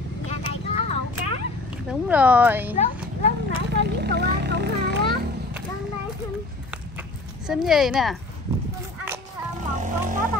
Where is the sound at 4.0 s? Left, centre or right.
Right.